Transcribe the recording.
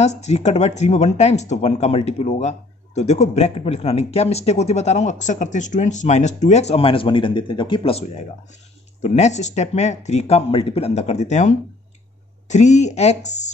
3 का डिवाइड 3 में 1 टाइम्स, तो 1 का मल्टीपल होगा। तो देखो ब्रैकेट में लिखना नहीं, क्या मिस्टेक होती है बता रहा हूँ, अक्सर करते हैं स्टूडेंट्स -2x और -1 ही रहने देते हैं, जबकि प्लस हो जाएगा। तो नेक्स्ट स्टेप में 3 का मल्टीपल अंदर कर देते हैं हम, 3x।